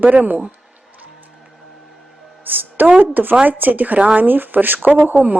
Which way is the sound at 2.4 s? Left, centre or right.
Right.